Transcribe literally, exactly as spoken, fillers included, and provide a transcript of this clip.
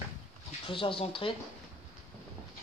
Plusieurs entrées.